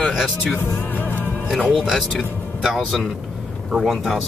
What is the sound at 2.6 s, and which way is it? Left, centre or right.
Speech, centre.